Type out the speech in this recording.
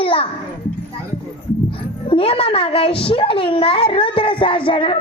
ಇಲ್ಲ. ನಿಮ್ಮ ಮಗ ಶಿವಲಿಂಗ ರುದ್ರ ಸರ್ಜನ.